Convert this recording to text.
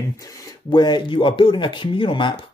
Where you are building a communal map.